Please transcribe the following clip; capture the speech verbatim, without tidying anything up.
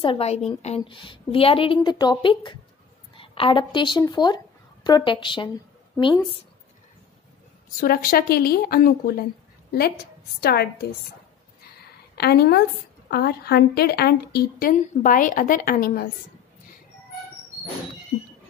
Surviving, and we are reading the topic adaptation for protection, means सुरक्षा के लिए अनुकूलन। Let's start this. Animals are hunted and eaten by other animals.